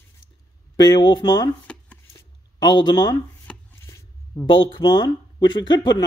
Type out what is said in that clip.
Beowulfmon, Aldamon, Bulkmon, which we could put an